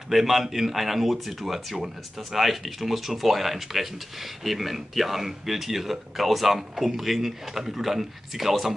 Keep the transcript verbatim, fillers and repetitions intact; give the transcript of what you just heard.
Wenn man in einer Notsituation ist. Das reicht nicht. Du musst schon vorher entsprechend eben die armen Wildtiere grausam umbringen, damit du dann sie grausam